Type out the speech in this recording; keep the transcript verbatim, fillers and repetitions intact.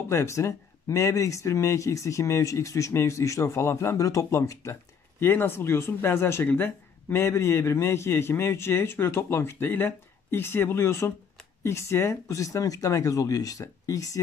Topla hepsini. M bir X bir, M iki X iki, M üç X üç, M üç X dört falan filan böyle toplam kütle. Y nasıl buluyorsun? Benzer şekilde M bir Y bir, M iki Y iki, M üç Y üç böyle toplam kütle ile X Y buluyorsun. X Y bu sistemin kütle merkezi oluyor işte. X Y.